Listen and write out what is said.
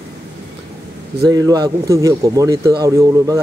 Dây loa cũng thương hiệu của Monitor Audio luôn bác ạ.